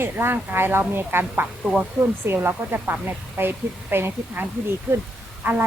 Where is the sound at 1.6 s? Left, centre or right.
Centre.